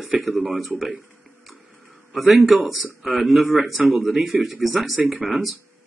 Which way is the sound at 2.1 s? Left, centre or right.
Centre.